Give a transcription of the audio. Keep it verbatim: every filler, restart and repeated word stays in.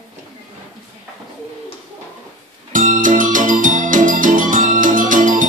(no speech)